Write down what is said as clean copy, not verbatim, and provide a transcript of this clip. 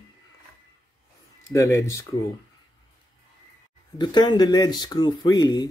the lead screw. To turn the lead screw freely,